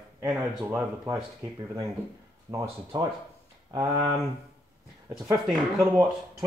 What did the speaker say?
Anodes all over the place to keep everything nice and tight. It's a 15 kilowatt,